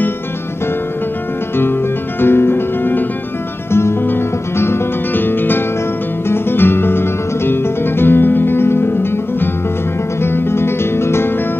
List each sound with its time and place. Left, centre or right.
1.6 s music: left